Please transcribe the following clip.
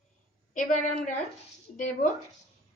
এবার আমরা দেব।